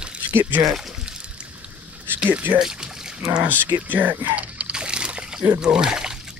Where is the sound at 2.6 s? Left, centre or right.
Centre.